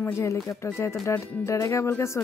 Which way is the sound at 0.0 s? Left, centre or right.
Left.